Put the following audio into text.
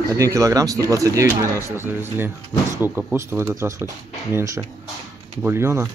1 килограмм 129,90. Завезли морскую капусту, в этот раз хоть меньше бульона.